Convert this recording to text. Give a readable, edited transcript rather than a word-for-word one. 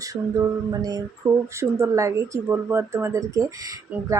সুন্দর, মানে খুব সুন্দর লাগে, কি বলবো আর তোমাদেরকে।